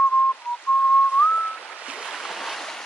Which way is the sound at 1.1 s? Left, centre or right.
Left.